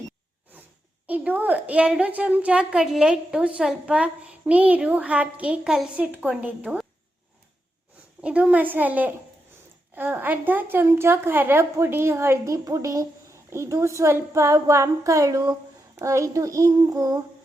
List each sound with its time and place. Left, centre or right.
1.0 s a woman's voice: centre
6.1 s a woman's voice: right
8.2 s a woman's voice: centre; by 17.2 s right